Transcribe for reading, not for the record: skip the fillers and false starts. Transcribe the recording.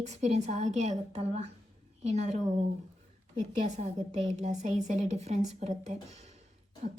Experience ಆಗೇ ಆಗುತ್ತಲ್ವ, ಏನಾದರೂ ವ್ಯತ್ಯಾಸ ಆಗುತ್ತೆ, ಇಲ್ಲ ಸೈಜಲ್ಲಿ ಡಿಫ್ರೆನ್ಸ್ ಬರುತ್ತೆ. ಓಕೆ.